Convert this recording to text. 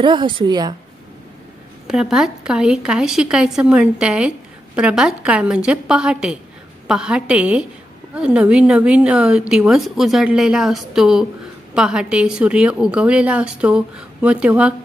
हसूया. प्रभात काळी काय शिकायचं म्हणतायत? प्रभात काळ म्हणजे पहाटे. पहाटे नवीन नवीन दिवस उजळलेला असतो, पहाटे सूर्य उगवलेला असतो व तेव्हा.